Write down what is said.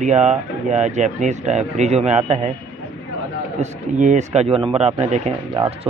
या जापानीज़ फ्रिजों में आता है। ये इसका जो नंबर आपने देखें 800।